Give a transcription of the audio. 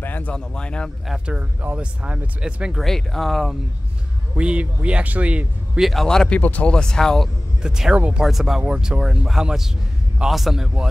Bands on the lineup after all this time. It's been great. A lot of people told us how the terrible parts about Warped Tour and how much awesome it was.